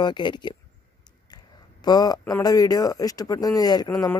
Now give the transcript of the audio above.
ഒക്കെ ആയിരിക്കും. അപ്പോൾ നമ്മുടെ വീഡിയോ ഇഷ്ടപ്പെട്ടു എന്ന് വിചാരിക്കണം. നമ്മൾ.